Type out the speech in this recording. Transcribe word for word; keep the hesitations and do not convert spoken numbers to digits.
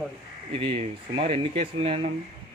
ఇది సుమారు ఎన్ని కేసులు ఉన్నాయన్న?